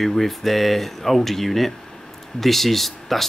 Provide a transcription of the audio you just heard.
With their older unit, that's